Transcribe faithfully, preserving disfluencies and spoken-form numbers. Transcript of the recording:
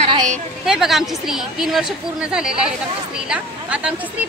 आहे. हे बघा आमची स्त्री, तीन वर्ष पूर्ण झालेले आहेत आमच्या स्त्रीला. आता आमची स्त्री.